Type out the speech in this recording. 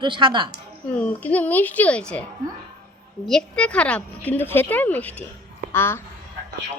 সাদা। কিন্তু মিষ্টি হয়েছে। দেখতে খারাপ কিন্তু খেতে মিষ্টি।